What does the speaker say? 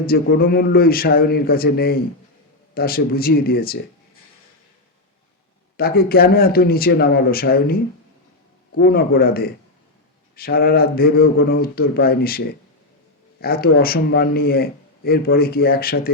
যে কোনো মূল্যই সায়নীর কাছে নেই তা সে বুঝিয়ে দিয়েছে। তাকে কেন এত নিচে নামালো সায়নী? কোন অপরাধে? সারা রাত ভেবেও কোনো উত্তর পায়নি সে। এত অসম্মান নিয়ে এরপরে কি একসাথে